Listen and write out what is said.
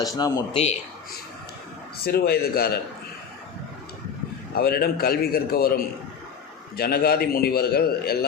தட்சிணாமூர்த்தி சிறு வயதுக்காரர். அவரிடம் கல்வி கற்க வரும் ஜனகாதி முனிவர்கள்.